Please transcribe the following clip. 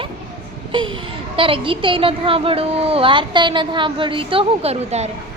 તારે ગીતે નથી સાંભળવું, વાર્તાય નથી સાંભળવી, તો શું કરવું તારે?